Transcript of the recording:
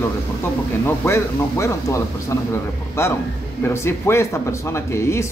Lo reportó, porque no fueron todas las personas que le reportaron, pero sí fue esta persona que hizo.